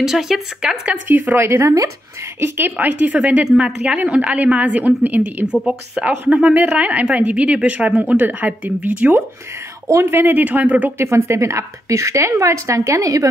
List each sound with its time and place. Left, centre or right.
0.0 s speech: centre
1.3 s speech: right
2.4 s speech: right
3.0 s a woman's voice: right
3.4 s a woman's voice: centre; by 5.5 s right
5.5 s a woman's voice: centre
9.8 s speech: right
11.0 s a woman's voice: right